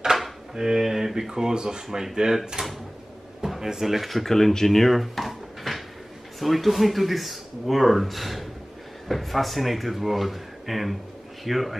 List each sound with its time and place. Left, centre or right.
0.0 s speech: centre